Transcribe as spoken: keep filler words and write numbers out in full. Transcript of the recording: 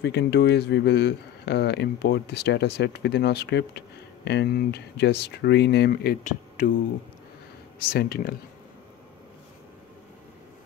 What we can do is we will uh, import this data set within our script and just rename it to Sentinel.